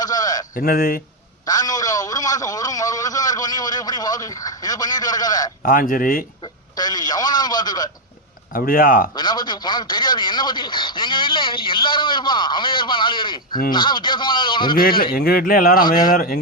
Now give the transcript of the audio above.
பேசாத. என்னது? நான் ஒரு மாசம் ஒரு வருஷம் இருக்கும், நீ ஒரு எப்படி பாத்து இது பண்ணிட்டு கிடக்காத. ஆ சரி. சரி, எவனாலும் பாத்துக்க. அப்படியா? என்ன பத்தி உனக்கு தெரியாது. என்ன பத்தி எங்க வீட்டுல எல்லாரும் இருப்பான், அமைதியா இருப்பான், நாலு பேரு. நான் வித்தியாசமான ஆளு, உனக்கு எங்கள் வீட்டில் எல்லாரும் அமைதியாக தான். எங்கள்.